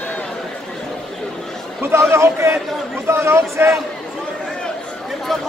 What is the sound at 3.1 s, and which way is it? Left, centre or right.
Speech, right.